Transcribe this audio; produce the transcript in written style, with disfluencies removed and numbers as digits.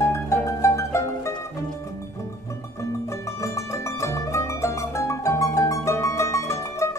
(no speech)